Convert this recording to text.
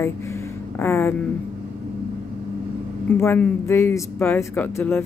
When these both got delivered,